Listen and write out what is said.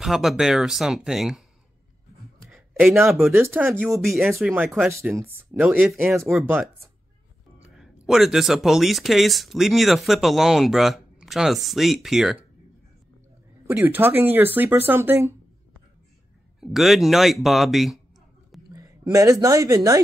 Papa Bear or something. Hey, nah, bro, this time you will be answering my questions. No ifs, ands, or buts. What is this, a police case? Leave me the flip alone, bruh. I'm trying to sleep here. What are you, talking in your sleep or something? Good night, Bobby. Man, it's not even night.